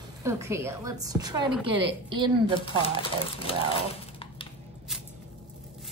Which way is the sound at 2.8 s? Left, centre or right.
Centre.